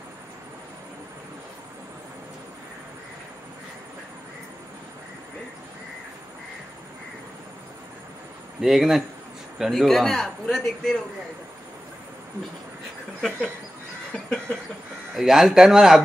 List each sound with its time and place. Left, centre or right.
8.5 s a man's voice: centre
14.1 s a sound: centre
15.1 s speech: centre